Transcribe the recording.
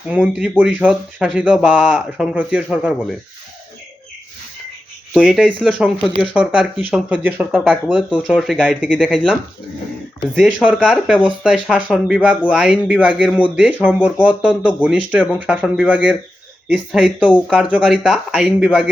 মন্ত্রী পরিষদ শাসিত বা সংসদীয় সরকার বলে। তো এটাই ছিল সংসদীয় সরকার কি, সংসদীয় সরকার কাকে বলে। তো সরাসরি গাইড থেকে দেখাই দিলাম। যে সরকার ব্যবস্থায় শাসন বিভাগ ও আইন বিভাগের মধ্যে সম্পর্ক অত্যন্ত ঘনিষ্ঠ এবং শাসন বিভাগের স্থায়িত্ব ও কার্যকারিতা আইন বিভাগের।